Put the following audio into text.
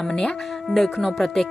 ម្នាក់នៅក្នុងប្រទេស។